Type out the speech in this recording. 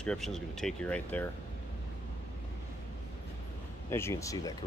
Description is going to take you right there. As you can see, that